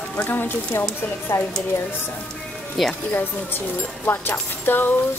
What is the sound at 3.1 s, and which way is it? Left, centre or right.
Speech, left.